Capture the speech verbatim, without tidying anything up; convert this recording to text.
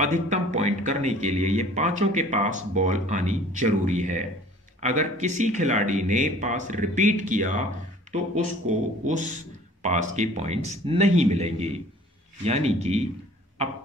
अधिकतम पॉइंट करने के लिए ये पांचों के पास बॉल आनी जरूरी है। अगर किसी खिलाड़ी ने पास रिपीट किया तो उसको उस पास के पॉइंट्स नहीं मिलेंगे। यानी कि अब।